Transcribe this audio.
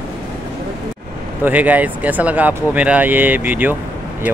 तो hey guys, कैसा लगा आपको मेरा ये वीडियो? ये।